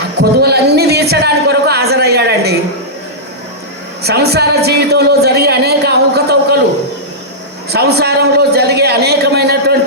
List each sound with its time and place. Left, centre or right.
0.2 s a sound: right
4.0 s a woman's voice: right
7.7 s a woman's voice: right